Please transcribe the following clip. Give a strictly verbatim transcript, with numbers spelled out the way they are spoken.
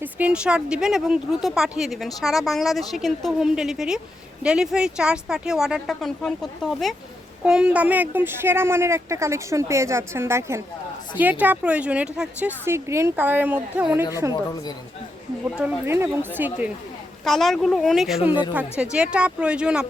Screenshot দিবেন এবং দ্রুত পাঠিয়ে দিবেন। সারা বাংলাদেশে কিন্তু home delivery, delivery charge পাঠিয়ে অর্ডারটা কনফার্ম করতে হবে। কম দামে একদম সেরা মানের একটা কালেকশন পেয়ে যাচ্ছেন। দেখেন, যেটা প্রয়োজন। এটা থাকছে সি গ্রিন কালারের মধ্যে, অনেক সুন্দর। Bottle green. Bottle green এবং সি গ্রিন কালারগুলো অনেক সুন্দর থাকছে। যেটা প্রয়োজন।